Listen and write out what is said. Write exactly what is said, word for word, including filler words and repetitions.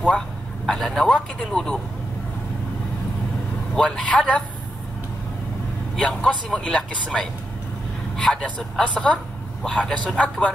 Ala nawaqidil wudu. Wal hadath yanqasimu ila qismain, hadasun asghar wa hadasun akbar.